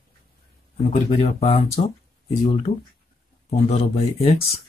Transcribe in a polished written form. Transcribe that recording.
ଆମେ କରିପାରିବା 5 is equal to 15 by x।